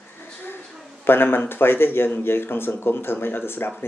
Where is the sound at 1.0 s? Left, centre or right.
Left.